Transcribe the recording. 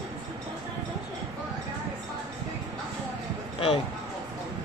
Hey.